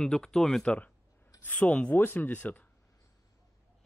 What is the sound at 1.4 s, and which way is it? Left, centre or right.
Speech, left.